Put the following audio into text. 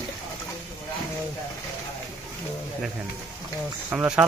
দেখেন আমরা সারা।